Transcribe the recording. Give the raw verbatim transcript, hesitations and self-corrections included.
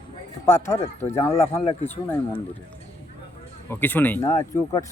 তো পাথরের তো, জানলা ফানলা কিছু নাই মন্দিরে। ও, কিছু নেই? না, চৌকাঠ।